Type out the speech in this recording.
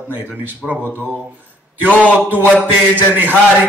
नाही, तो निष्प्रभ होतो. त्यो तुव तेज निहारी.